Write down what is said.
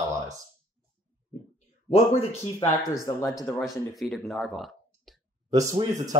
Allies. What were the key factors that led to the Russian defeat of Narva? The Swedes